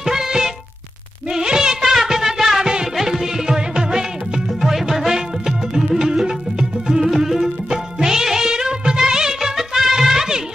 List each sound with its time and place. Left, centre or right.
0.0 s music: centre
1.3 s a sound: centre
1.8 s music: centre